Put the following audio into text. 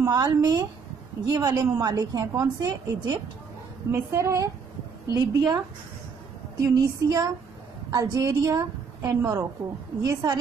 शुमाल में ये वाले ममालिक हैं, कौन से? इजिप्ट, मिस्र है, Libya, Tunisia, Algeria and Morocco. ये सारे।